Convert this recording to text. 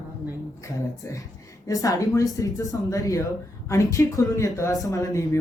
नाही. खरंच आहे. या साडीमुळे स्त्रीचं सौंदर्य आणखी खुलून येतं असं मला नेहमी.